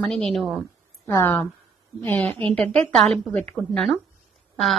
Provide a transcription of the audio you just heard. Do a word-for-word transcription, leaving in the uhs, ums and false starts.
అని నేను ఏంటంటే తాలింపు పెట్టుకుంటున్నాను.